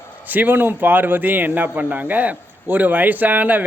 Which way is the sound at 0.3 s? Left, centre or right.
Right.